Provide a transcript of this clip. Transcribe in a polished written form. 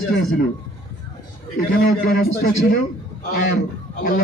ছিল, এখানে অজ্ঞান অবস্থা ছিল। আর আল্লাহ।